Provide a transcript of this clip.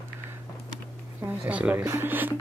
Let's do this.